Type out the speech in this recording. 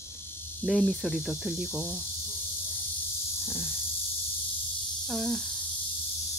매미 소리도 들리고.